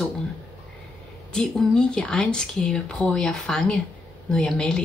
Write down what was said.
De unikke egenskaber prøver jeg at fange, når jeg maler.